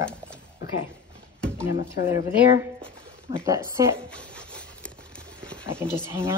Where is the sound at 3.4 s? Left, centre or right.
Centre.